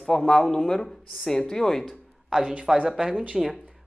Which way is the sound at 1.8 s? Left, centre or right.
Centre.